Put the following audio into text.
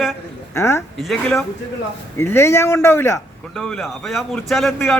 ഏ? ഇല്ലെങ്കിലോ? ഇല്ലേ ഞാൻ കൊണ്ടുപോവില്ല. കൊണ്ടുപോകില്ല. അപ്പൊ ഞാൻ മുറിച്ചാൽ എന്ത്?